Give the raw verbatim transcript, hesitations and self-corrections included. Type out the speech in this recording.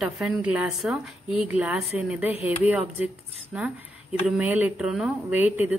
Tough and glass. ಈ glass ಏನಿದೆ, heavy ಆಬ್ಜೆಕ್ಟ್ಸ್ನ ಇದ್ರ ಮೇಲಿಟ್ರು ವೆಯ್ಟ್ ಇದು.